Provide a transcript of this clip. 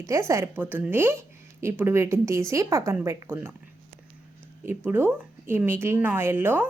అయితే సరిపోతుంది. ఇప్పుడు వీటిని తీసి పక్కన పెట్టుకుందాం. ఇప్పుడు ఈ మిగిలిన ఆయిల్లో.